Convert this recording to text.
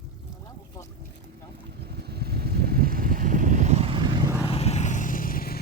Wala ko po.